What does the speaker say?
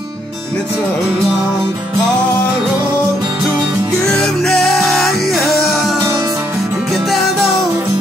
And it's a long, hard road to forgiveness. And get there though.